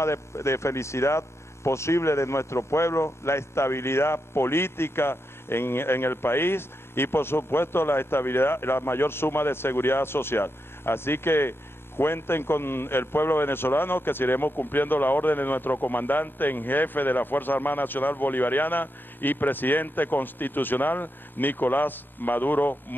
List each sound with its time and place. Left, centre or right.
0.0 s a man's voice: left